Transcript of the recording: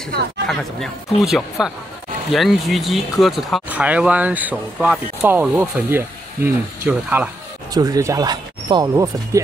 试试看看怎么样。猪脚饭、盐焗鸡、鸽子汤、台湾手抓饼、鲍螺粉店，就是它了，就是这家了，鲍螺粉店。